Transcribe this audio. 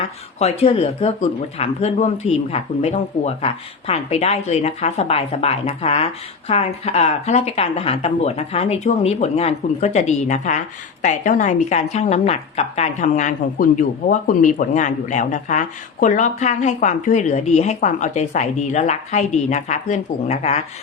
คอยช่วยเหลือเกื้อกูลอุปถัมภ์เพื่อนร่วมทีมค่ะ คุณไม่ต้องกลัวค่ะ ผ่านไปได้เลยนะคะ สบายๆนะคะ ข้าราชการทหารตำรวจนะคะ ในช่วงนี้ผลงานคุณก็จะดีนะคะ แต่เจ้านายมีการชั่งน้ำหนักกับการทำงานของคุณอยู่ เพราะว่าคุณมีผลงานอยู่แล้วนะคะ คนรอบข้างให้ความช่วยเหลือดี ให้ความเอาใจใส่ดีและรักใคร่ดีนะคะ เพื่อนฝูงนะคะ